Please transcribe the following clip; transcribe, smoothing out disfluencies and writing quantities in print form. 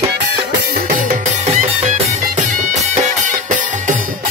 (no speech)